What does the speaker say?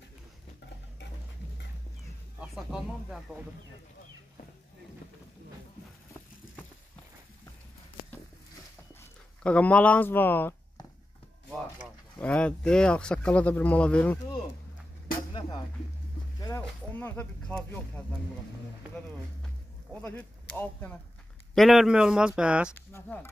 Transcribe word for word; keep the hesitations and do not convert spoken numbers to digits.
Ağsaqqaldan bir dənə doldur. Qaqa, malanız var. Var, var. Hə, de, ağsaqqala da bir mala verin. Nə fərqi? Gərək ondan sonra bir kaz yox təzədən qurasın. Belə də o da ki, altı dənə. Belə örmək olmaz bəs. Nəfər.